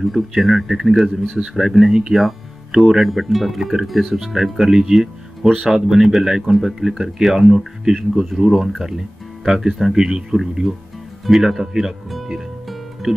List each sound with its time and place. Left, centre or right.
0.0 s speech: centre
5.8 s speech: centre